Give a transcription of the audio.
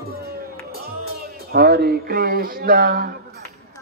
Hare Krishna.